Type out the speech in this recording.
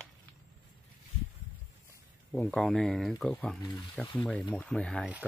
Buồng cau này cỡ khoảng chắc 11, 12 cây.